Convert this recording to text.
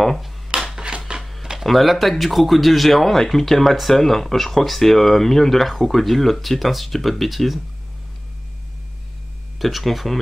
On a l'attaque du crocodile géant avec Michael Madsen. Je crois que c'est Million Dollar Crocodile, l'autre titre, hein, si je dis pas de bêtises. Peut-être je confonds, mais.